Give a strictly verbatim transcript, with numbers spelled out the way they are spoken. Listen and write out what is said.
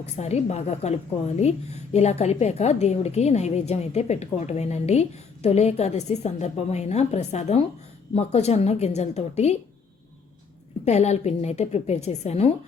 ఒకసారి బాగా కలుపుకోవాలి. ఇలా కలిపాక దేవుడికి నైవేద్యం అయితే పెట్టుకోవటమేనండి. తొలి ఏకాదశి సందర్భమైన ప్రసాదం మొక్కజొన్న గింజలతోటి పేలాల పిండిని అయితే ప్రిపేర్ చేశాను.